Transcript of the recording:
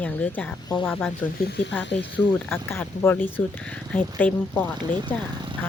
หยังเด้อจ้า เพราะว่าบ้านสวนฟินสิพาไปสูดอากาศบริสุทธิ์ให้เต็มปอดเลยจ้า พา